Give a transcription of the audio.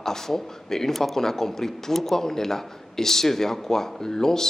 À fond, mais une fois qu'on a compris pourquoi on est là et ce vers quoi l'on